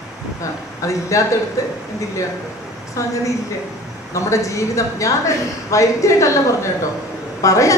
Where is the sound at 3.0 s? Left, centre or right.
Left.